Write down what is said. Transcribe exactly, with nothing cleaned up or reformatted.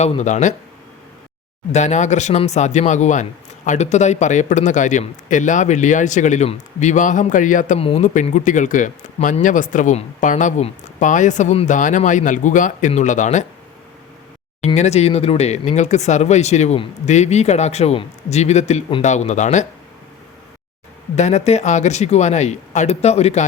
വുന്നതാണ്. ധനാകർഷണം സാധ്യമാകുവാൻ അടുത്തതായി പറയപ്പെടുന്ന കാര്യം, എല്ലാ വെള്ളിയാഴ്ചകളിലും വിവാഹം കഴിയാത്ത മൂന്ന് പെൺകുട്ടികൾക്ക് മഞ്ഞ വസ്ത്രവും പണവും പായസവും ദാനമായി നൽകുക എന്നുള്ളതാണ്. ഇങ്ങനെ ചെയ്യുന്നതിലൂടെ നിങ്ങൾക്ക് സർവ്വ ഐശ്വര്യവും ദേവീ കടാക്ഷവും ജീവിതത്തിൽ ഉണ്ടാകുന്നതാണ്. ധനത്തെ ആകർഷിക്കുവാനായി അടുത്ത ഒരു